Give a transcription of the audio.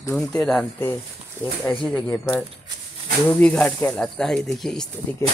ढूंढते ढांढते एक ऐसी जगह पर धोबी घाट कहलाता है। ये देखिए इस तरीके।